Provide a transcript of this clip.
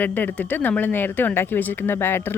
Bread എടുത്തിട്ട് നമ്മൾ നേരത്തെ ഉണ്ടാക്കി വെച്ചിരിക്കുന്ന ബാറ്ററിൽ.